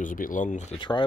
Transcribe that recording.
Was a bit long for the trailer.